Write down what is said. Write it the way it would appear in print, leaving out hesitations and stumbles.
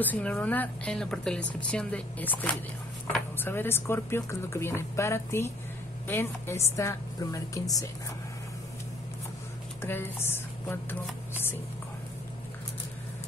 Signo lunar en la parte de la descripción de este video. Vamos a ver, Escorpio, qué es lo que viene para ti en esta primera quincena. 3, 4, 5.